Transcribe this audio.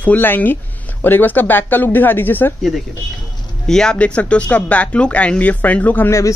Full आएंगी। और एक बार इसका बैक का लुक दिखा दीजिए सर। ये देखिए, ये आप देख सकते हो इसका back look and ये फ्रंट लुक हमने अभी।